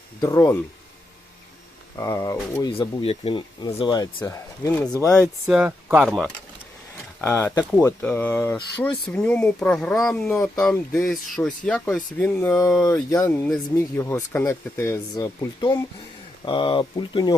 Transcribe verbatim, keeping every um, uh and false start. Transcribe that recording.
Дрон. А, ой, забув, як він називається. Він називається Карма. А, так от, е, щось в ньому програмно, там десь щось якось. Він, е, я не зміг його сконектити з пультом. А, пульт у нього.